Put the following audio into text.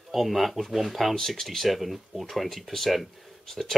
On that was £1.67 or 20%. So the